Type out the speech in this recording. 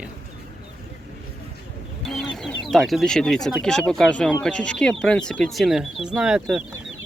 Так, глядачі, дивіться, такі ще покажу вам качечки. В принципі, ціни знаєте.